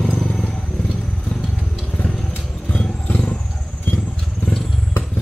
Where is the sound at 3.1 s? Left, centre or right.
Left.